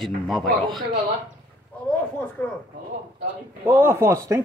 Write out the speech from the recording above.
De Nova York. Falou, Afonso Cruz. Falou, tá limpinho. Ô, Afonso, tem